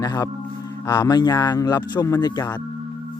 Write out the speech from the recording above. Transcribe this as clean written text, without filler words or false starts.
นะครับ มายางรับชมบรรยากาศ